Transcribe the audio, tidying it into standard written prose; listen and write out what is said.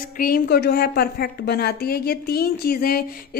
Cream को जो है परफेक्ट बनाती है। ये तीन चीज़ें।